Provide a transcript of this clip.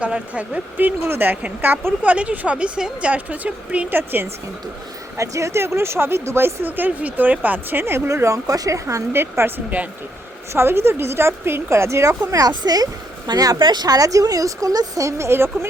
Colour থাকবে। প্রিন্টগুলো দেখেন, কাপড় কোয়ালিটি সবই সেম, জাস্ট হচ্ছে প্রিন্টটা চেঞ্জ কিন্তু। আর যেহেতু এগুলো সবই দুবাই সিল্কের ভিতরে পাচ্ছেন, এগুলো রং কষের 100% গ্যারান্টি। সবই কিন্তু ডিজিটাল প্রিন্ট করা, যেরকমের আছে মানে আপনারা সারা জীবন ইউজ করলে সেম এরকমই।